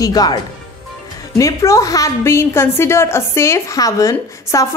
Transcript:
Guard. Dnipro had been considered a safe haven, suffering.